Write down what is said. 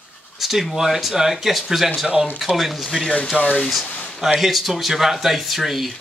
Stephen Wyatt, guest presenter on Colin's Video Diaries, here to talk to you about day 3.